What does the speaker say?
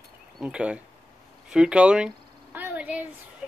Okay. Food coloring? Oh, it is.